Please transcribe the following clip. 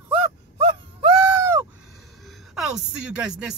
I'll see you guys next.